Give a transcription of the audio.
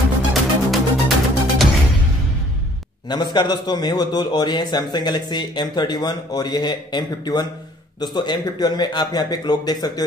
नमस्कार दोस्तों, मैं हूं अतुल और ये है Samsung Galaxy M31 और ये है M51। दोस्तों M51 में आप यहाँ पे क्लॉक देख सकते हो।